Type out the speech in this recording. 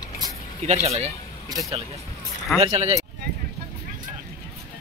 किधर चला जाए, किधर चला जाए, इधर चला जाए।